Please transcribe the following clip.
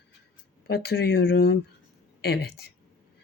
Batırıyorum. Evet.